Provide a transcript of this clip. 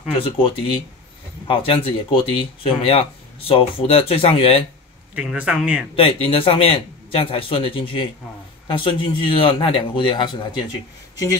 就是过低。好，这样子也过低，所以我们要手扶的最上缘，顶着上面。对，顶着上面，这样才顺得进去。哦。那顺进去之后，那两个蝴蝶卡榫才进得去。进去。